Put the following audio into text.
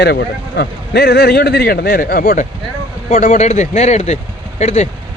നേരെ പോട്ടെ. ആ നേരെ നേരെ ഇങ്ങോട്ട് തിരിക്കണ്ട, നേരെ. ആ പോട്ടെ പോട്ടെ പോട്ടെ, എടുത്തേ, നേരെ എടുത്തേ എടുത്തേ.